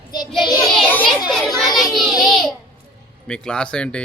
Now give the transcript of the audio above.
మీ class ఏంటి?